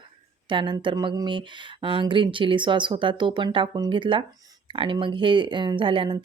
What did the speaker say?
त्यानंतर मग मी green chilli sauce होता तो पण टाकून घेतला आणि मग हे झाल्यानंतर.